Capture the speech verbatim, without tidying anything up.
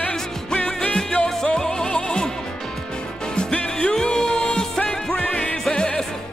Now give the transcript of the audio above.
Within your soul. Then you sing praises.